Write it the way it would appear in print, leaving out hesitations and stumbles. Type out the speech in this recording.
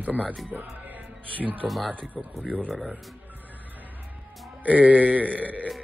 Sintomatico, curiosa la... E